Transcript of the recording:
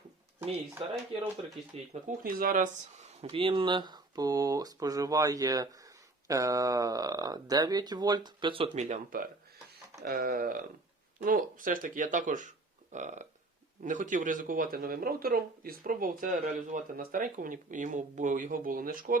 Мій старенький роутер, який стоїть на кухні зараз, він споживає 9 вольт 500 мА. Ну, все ж таки, я також не хотів ризикувати новим роутером і спробував це реалізувати на старенькому, його було не шкода.